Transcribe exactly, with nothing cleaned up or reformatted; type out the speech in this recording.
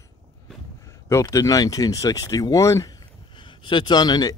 Built in nineteen sixty-one, sits on an